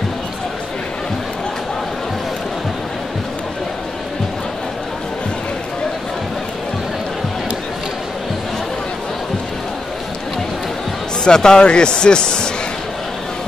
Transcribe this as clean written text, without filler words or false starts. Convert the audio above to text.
7h06.